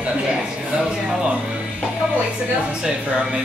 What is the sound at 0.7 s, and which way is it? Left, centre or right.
Speech, centre.